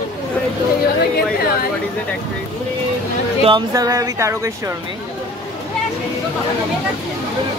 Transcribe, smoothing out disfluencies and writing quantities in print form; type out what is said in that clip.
तो हम सब है अभी तारकेश्वर में।